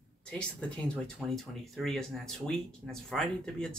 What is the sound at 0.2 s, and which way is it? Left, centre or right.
Speech, centre.